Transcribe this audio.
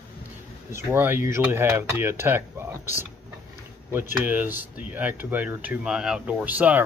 Is where I usually have the Attacq box, which is the activator to my outdoor siren.